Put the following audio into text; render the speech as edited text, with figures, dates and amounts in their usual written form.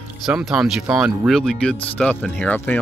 Sometimes you find really good stuff in here. I